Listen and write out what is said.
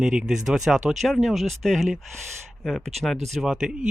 Рік десь 20 червня вже стиглі, починають дозрівати.